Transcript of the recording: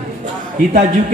Kita juga.